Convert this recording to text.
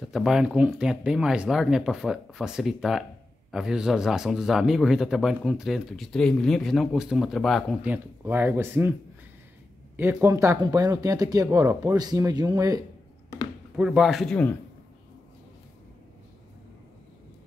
Tá trabalhando com um tento bem mais largo, né, para facilitar a visualização dos amigos. A gente tá trabalhando com um tento de 3 milímetros, não costuma trabalhar com um tento largo assim. E como tá acompanhando o tento aqui agora, ó, por cima de um e por baixo de um.